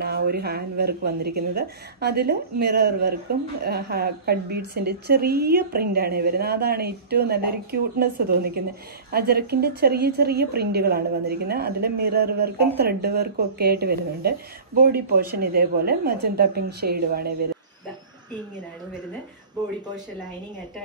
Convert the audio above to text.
ആ ഒരു hand work വന്നിരിക്കുന്നത്. അതിൽ മിറർ വർക്കും കട്ട് ബീഡ്സിന്റെ ചെറിയ പ്രിന്റാണ് വരുന്നത്. അതാണ് ഏറ്റവും നല്ലൊരു ക്യൂട്ട്നെസ് തോന്നിക്കുന്നത്. അജറക്കിന്റെ ചെറിയ ചെറിയ പ്രിന്റുകളാണ് വന്നിരിക്കുന്നത്. അതിൽ മിറർ വർക്കും ത്രെഡ് വർക്കും ഒക്കെ ആയിട്ട് വരുന്നുണ്ട്. ബോഡി പോർഷൻ ഇതേപോലെ മജന്ത പിങ്ക് ഷെയ്ഡുമാണ് വരുന്നത്. ഇങ്ങനെയാണ് വരുന്നത്. Body portion lining.